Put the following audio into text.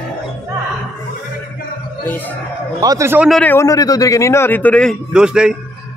Ah, 3-1 di, uno dito diri kanina, dito di, dos day.